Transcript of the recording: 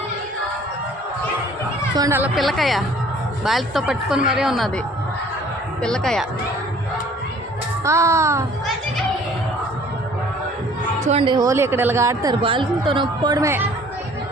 చూడండి, అలా పిల్లకాయ బాలితో పట్టుకొని మరీ ఉన్నది పిల్లకాయ. చూడండి, హోలీ ఇక్కడ ఇలాగ ఆడతారు, బాలికలతో నొప్పుకోవడమే.